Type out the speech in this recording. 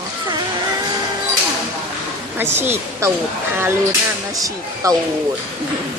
ค่ะ มาฉีดตูด พาลูน่ามาฉีดตูด